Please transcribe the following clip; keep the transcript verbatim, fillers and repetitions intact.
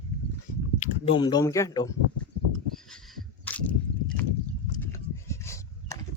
Dome dome કે dome.